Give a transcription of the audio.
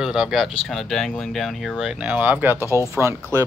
That I've got just kind of dangling down here right now. I've got the whole front clip.